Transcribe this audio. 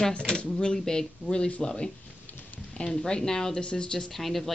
Dress is really big, really flowy. And right now this is just kind of like